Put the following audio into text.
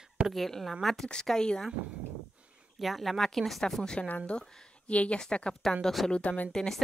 Porque la Matrix caída, ya la máquina está funcionando y ella está captando absolutamente. En este